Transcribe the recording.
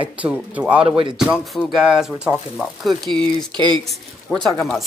Through all the way to junk food, guys. We're talking about cookies, cakes. We're talking about